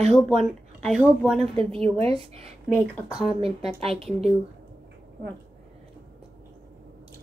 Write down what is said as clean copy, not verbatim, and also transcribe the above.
I hope one of the viewers make a comment that I can do. What?